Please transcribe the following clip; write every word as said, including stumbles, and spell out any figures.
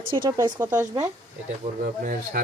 এটার প্রাইস কত আসবে? এটা পড়বে আপনার।